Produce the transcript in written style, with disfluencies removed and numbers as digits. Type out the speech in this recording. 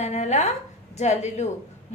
జల్లులు.